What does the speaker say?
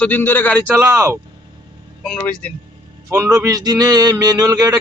কতদিন ধরে গাড়ি চালাও? 15-20 দিন। 15-20 দিনে এই ম্যানুয়াল গাড়িটা।